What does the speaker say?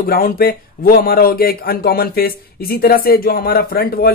Ground पे, वो हमारा हो गया एक अनकॉमन फेस। इसी तरह से जो हमारा फ्रंट वॉल।